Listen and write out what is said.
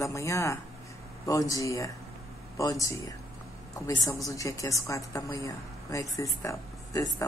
Da manhã? Bom dia, bom dia. Começamos o dia aqui às 4 da manhã. Como é que vocês estão? Vocês estão?